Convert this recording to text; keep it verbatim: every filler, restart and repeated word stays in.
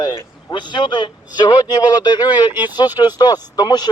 Усюди сьогодні володарює Ісус Христос, тому що